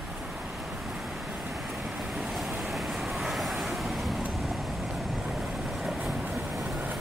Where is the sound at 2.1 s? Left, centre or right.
Centre.